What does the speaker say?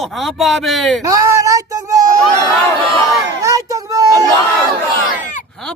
হাঁপাবে। নারায় তাকবীর! নারায় তাকবীর!।